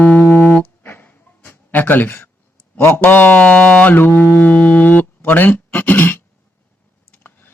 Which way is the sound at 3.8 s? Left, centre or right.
Left.